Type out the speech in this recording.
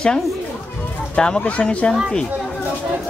Sang? Dahme ke sengisengki?